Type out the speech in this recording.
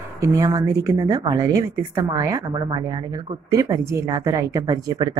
ഇന്ന് ഞാൻ വന്നിരിക്കുന്നത് വളരെ വ്യത്യസ്തമായ, നമ്മൾ മലയാളികൾക്ക് ഒത്തിരി പരിചയമില്ലാത്തൊരു ഐറ്റം പരിചയപ്പെടുത്താൻ.